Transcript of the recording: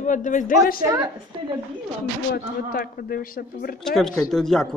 От дивись, дивишся. Стеля біла. Вот так от дивишся, повертаєш. Чекай, чекай, то як?